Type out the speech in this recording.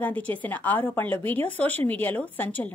గాంధీ చేసిన ఆరోపణల video social మీడియాలో సంచలనం.